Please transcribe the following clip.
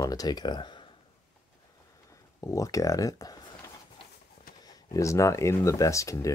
Want to take a look at it. It is not in the best condition.